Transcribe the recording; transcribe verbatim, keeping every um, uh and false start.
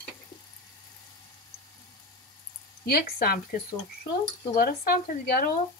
یک سمت که سرخ شد دوباره سمت دیگر رو.